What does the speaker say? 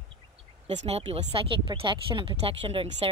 This may help you with psychic protection and protection during